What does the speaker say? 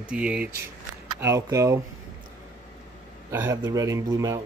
DH Alco. I have the Redding Blue Mountain.